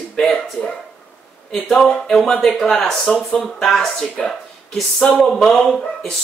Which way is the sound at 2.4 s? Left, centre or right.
Centre.